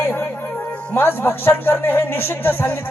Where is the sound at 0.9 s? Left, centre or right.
Left.